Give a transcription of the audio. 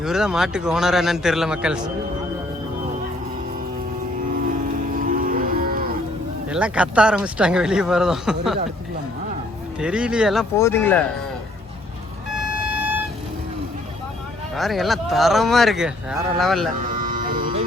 இவர் தான் மாட்டுக்கு ஓனரா என்னன்னு தெரியல மக்கள். எல்லாம் கத்த ஆரம்பிச்சிட்டாங்க வெளியே போகிறதும். தெரியலையே, எல்லாம் போகுதுங்களே. பாருங்க, எல்லாம் தரமாக இருக்கு, வேற லெவலில்.